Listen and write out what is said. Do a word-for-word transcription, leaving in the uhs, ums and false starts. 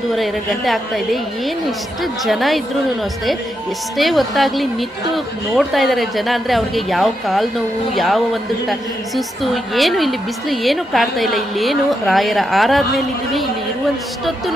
ಒಂದೂವರೆ ಎರಡು ಗಂಟೆ ಆಗ್ತಾ ಇದೆ. ಏನು ಇಷ್ಟು ಜನ ಇದ್ರೂ ಅಷ್ಟೇ, ಎಷ್ಟೇ ಹೊತ್ತಾಗಲಿ ನಿಂತು ನೋಡ್ತಾ ಇದ್ದಾರೆ ಜನ. ಅಂದರೆ ಅವ್ರಿಗೆ ಯಾವ ಕಾಲು ನೋವು, ಯಾವ ಒಂದು ಟ ಸುಸ್ತು ಏನು, ಇಲ್ಲಿ ಬಿಸಿಲು ಏನು ಕಾಡ್ತಾ ಇಲ್ಲ. ಇಲ್ಲೇನು ರಾಯರ ಆರಾಧನೆಯಲ್ಲಿದ್ದೀವಿ. ಇಲ್ಲಿ ಇರುವಷ್ಟೊತ್ತು.